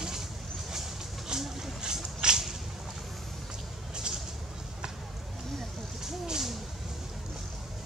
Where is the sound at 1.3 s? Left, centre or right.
Right.